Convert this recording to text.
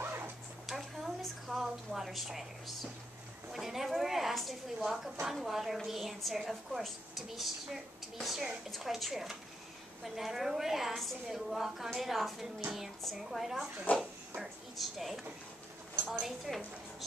Our poem is called Waterstriders. Whenever we're asked if we walk upon water, we answer, of course, to be sure, it's quite true. Whenever we're asked if we walk on it often, we answer, quite often, or each day, all day through.